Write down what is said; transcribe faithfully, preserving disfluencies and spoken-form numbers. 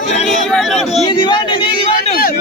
நீதி வேண்டும், நீதி வேண்டும்.